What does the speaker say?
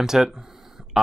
It.